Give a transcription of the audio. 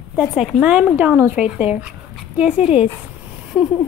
That's like my McDonald's right there. Yes, it is.